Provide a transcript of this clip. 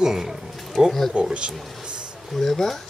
軍をコールします。これは。